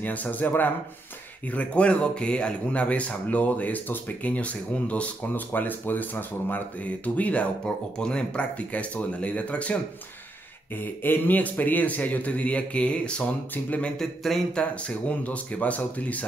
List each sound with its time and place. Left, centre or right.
0.0 s a man's voice: left
1.5 s speech: left
4.3 s speech: left
5.3 s a man's voice: left
7.6 s speech: centre
10.7 s a man's voice: left
13.9 s speech: centre
14.5 s speech: left